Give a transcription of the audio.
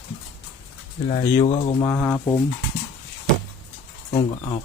เวลาหิวก็มาหาผม ผมก็เอา